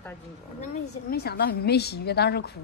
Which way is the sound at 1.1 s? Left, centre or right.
Left.